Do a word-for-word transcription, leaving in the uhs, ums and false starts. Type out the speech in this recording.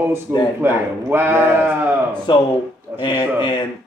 Old school player. That night. Wow. Yes. So That's and and.